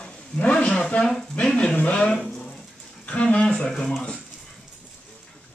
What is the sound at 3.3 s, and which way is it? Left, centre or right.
Speech, left.